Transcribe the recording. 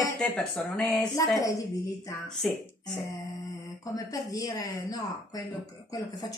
Persone oneste. La credibilità. Sì. Come per dire, no, quello che faccio.